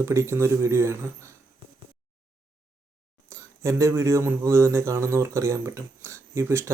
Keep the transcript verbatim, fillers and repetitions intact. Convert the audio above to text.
പിടിക്കുന്ന ഒരു വീഡിയോയാണ്. എന്റെ വീഡിയോ മുൻപ് തന്നെ കാണുന്നവർക്കറിയാൻ പറ്റും ഈ ഫിഷ്.